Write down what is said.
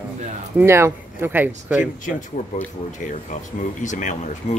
No. No. Okay, good. Jim tore both rotator cuffs. He's a male nurse.